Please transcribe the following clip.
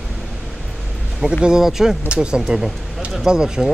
Mogę do 2, 3? Bo to jest tam torba. 2, 2, 3, no.